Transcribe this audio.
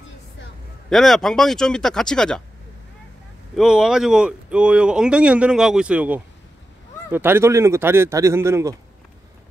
연아야, 방방이 좀 이따 같이 가자. 요 와가지고 요 엉덩이 흔드는 거 하고 있어. 요거. 요 다리 돌리는 거, 다리 흔드는 거.